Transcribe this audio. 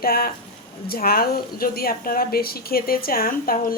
এটা ঝাল যদি আপনারা বেশি খেতে চান তাহলে।